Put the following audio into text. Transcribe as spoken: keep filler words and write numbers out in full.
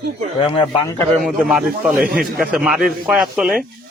ওই আমরা বাংকারের মধ্যে মাটির তলে, ঠিক আছে, মাটির কয়ার তলে।